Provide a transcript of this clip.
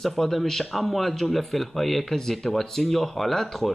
استفاده می‌شه، اما از جمله فعل هایی که Situation یا حالت خود.